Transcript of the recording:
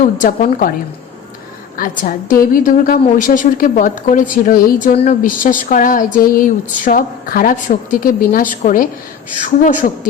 উদযাপন করে। আচ্ছা, দেবী দুর্গা মহিষাসুরকে বধ করেছিল, এই জন্য বিশ্বাস করা হয় যে এই উৎসব খারাপ শক্তিকে বিনাশ করে শুভ শক্তি।